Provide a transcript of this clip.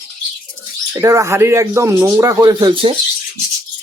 এটা ওরা হাড়ির একদম নোংরা করে ফেলছে।